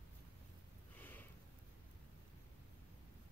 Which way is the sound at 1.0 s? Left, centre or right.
Centre.